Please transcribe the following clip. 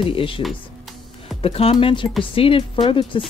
Issues. The commenter proceeded further to